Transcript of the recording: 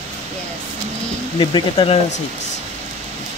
Yes. Libre kita ng 6.